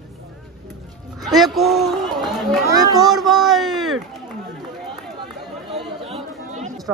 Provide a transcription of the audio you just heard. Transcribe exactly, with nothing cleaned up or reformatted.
एक और एक और वाइड।